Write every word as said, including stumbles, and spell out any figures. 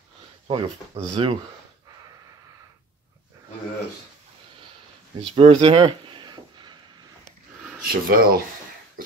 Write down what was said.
It's like a, a zoo. Look at this. Any spirits in here? Chevelle.